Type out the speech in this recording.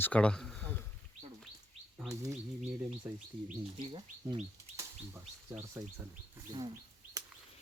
काढा. हा, ही medium size ती. ठीक आहे. बस, चार साईज झाले.